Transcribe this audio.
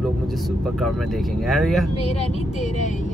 लोग मुझे super car में देखेंगे। यार मेरा नहीं तेरा है।